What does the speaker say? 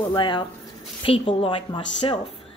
Allow people like myself.